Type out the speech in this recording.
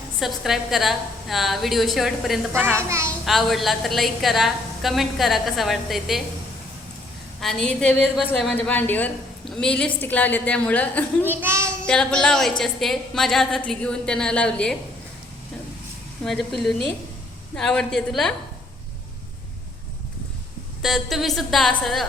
Subscribe करा, video शेवटपर्यंत पहा. आवडला तर लाईक करा, कमेंट करा कसा वाटतंय ते. आणि इथे वेद बसलाय माझ्या भांडीवर. मी लिपस्टिक लावली त्यामुळं त्याला पण लावायची असते. माझ्या हातातली घेऊन त्यानं लावली आहे माझ्या पिल्लूनी. आवडते तुला? तर तुम्ही सुद्धा असं.